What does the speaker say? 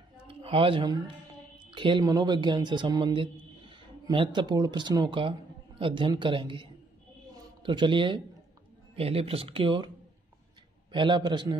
आज हम खेल मनोविज्ञान से संबंधित महत्वपूर्ण प्रश्नों का अध्ययन करेंगे। तो चलिए पहले प्रश्न की ओर। पहला प्रश्न।